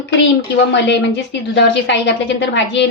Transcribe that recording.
Cream किंवा मलई म्हणजेच ती दुधावरची साई घातल्याच्यानंतर भाजी.